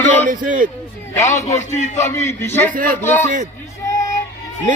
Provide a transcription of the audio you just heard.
निषेध. या गोष्टीचा मी निषेध निषेध. करतो. निषेध.